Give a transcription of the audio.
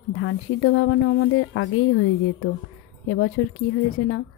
ধান সিদ্ধ ভাবানো আমাদের আগেই হয়ে যেত। এবছর কি হয়েছে না।